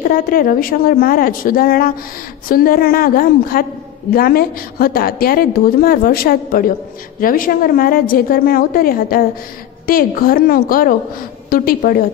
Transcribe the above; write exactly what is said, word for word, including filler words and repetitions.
રાત્રે રવિશંકર મહારાજ સુદરણા સુંદરણા ગામ ખાત ગામે હતા ત્યારે ધોધમાર વરસાદ પડ્યો. રવિશંકર મહારાજ જે ઘરમાં ઉતર્યા હતા તે ઘરનો કરો તૂટી પડ્યો.